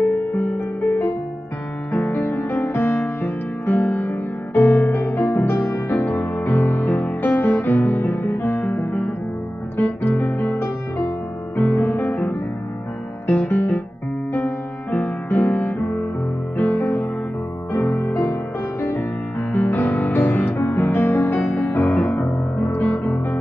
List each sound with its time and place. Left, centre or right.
0.3 s music: left
5.5 s music: left
6.1 s music: left
15.2 s music: left
17.7 s music: left
18.2 s music: left